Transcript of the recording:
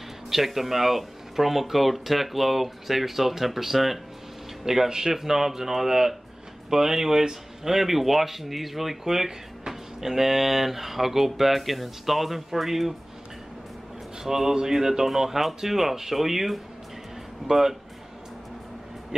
Check them out. Promo code TECLO, save yourself 10%. They got shift knobs and all that. But anyways, I'm gonna be washing these really quick, and then I'll go back and install them for you. So those of you that don't know how to, I'll show you. But